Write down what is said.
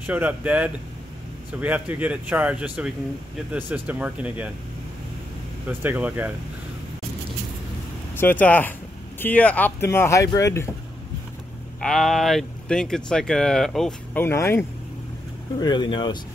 Showed up dead, so we have to get it charged just so we can get the system working again. So let's take a look at it. So it's a Kia Optima hybrid. I think it's like a 09. Who really knows?